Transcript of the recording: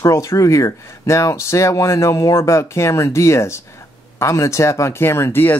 Scroll through here. Now, say I want to know more about Cameron Diaz. I'm going to tap on Cameron Diaz.